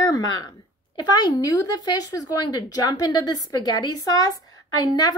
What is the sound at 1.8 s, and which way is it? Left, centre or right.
A woman's voice, left.